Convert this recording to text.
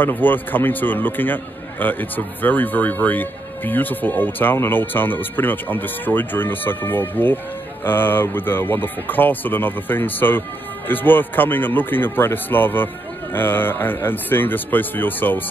Kind of worth coming to and looking at. It's a very, very, very beautiful old town, an old town that was pretty much undestroyed during the Second World War, with a wonderful castle and other things. So it's worth coming and looking at Bratislava and seeing this place for yourselves.